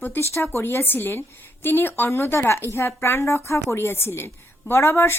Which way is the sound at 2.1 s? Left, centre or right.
Left.